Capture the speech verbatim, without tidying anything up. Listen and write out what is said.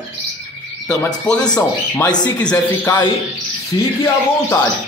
Estamos à disposição. Mas se quiser ficar aí, fique à vontade.